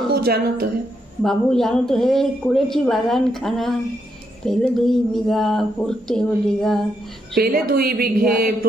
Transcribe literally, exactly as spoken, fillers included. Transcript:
বাবু জানো তো হে, বাবু জানো তো হে, করেছি বাগান খানা, পেলে দুই বিঘা পড়তে ও দিঘা, পেলে দুই বিঘে।